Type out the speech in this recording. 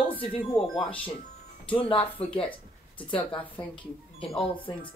Those of you who are watching, do not forget to tell God thank you in all things.